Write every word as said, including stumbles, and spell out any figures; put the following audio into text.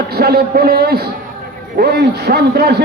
সালে পুলিশ ওই সন্ত্রাসী।